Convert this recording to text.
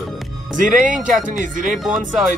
زیره این کتونی زیره بونس.